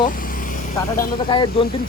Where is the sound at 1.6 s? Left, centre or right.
Centre.